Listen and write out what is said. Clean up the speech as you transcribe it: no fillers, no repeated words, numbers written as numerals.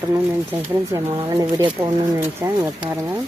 நினச்சேன் ஃப்ரெண்ட்ஸ். என் இந்த வீடியோ போடணும்னு நினச்சேன். இங்கே பாருங்கள்.